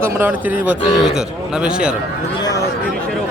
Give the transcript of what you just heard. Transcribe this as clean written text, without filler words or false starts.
তো মোটামুটি 30-32-এর ভিতর, না বেশি আরো?